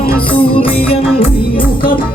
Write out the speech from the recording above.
சூரியன்.